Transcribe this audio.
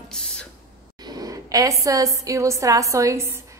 Essas ilustrações.